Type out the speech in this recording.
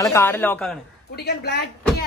Car ലോക്കാണ്. കുടിക്കാൻ black.